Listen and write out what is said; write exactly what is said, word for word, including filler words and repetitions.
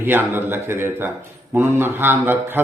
ही अंदाज लक्षात घ्यायचा. म्हणून हा अंदाज खास.